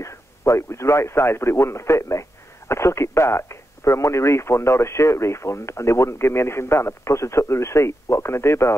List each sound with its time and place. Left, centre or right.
0.0 s a man's voice: left